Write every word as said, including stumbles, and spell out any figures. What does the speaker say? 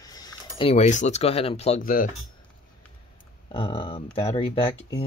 Anyways, let's go ahead and plug the um, battery back in.